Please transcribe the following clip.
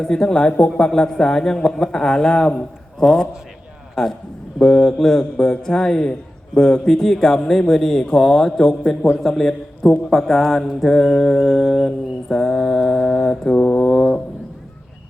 สิทธิ์ทั้งหลายปกปักรักษายังวัดวาอาราม ขอ เบิกฤกษ์เบิกชัย เบิกพิธีกรรมในมื้อนี้ขอจงเป็นผลสำเร็จทุกประการเทอญ สาธุ